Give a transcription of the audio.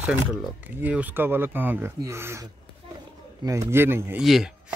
Central lock, ये उसका वाला कहाँ गया? ये इधर। नहीं, ये नहीं है, ये।